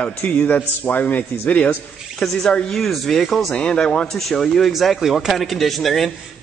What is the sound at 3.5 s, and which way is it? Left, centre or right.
Speech, centre.